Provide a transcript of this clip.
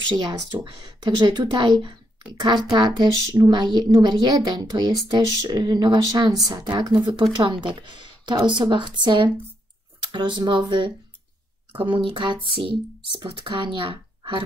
Przyjazdu. Także tutaj karta też numer 1 to jest też nowa szansa, tak? Nowy początek. Ta osoba chce rozmowy, komunikacji, spotkania,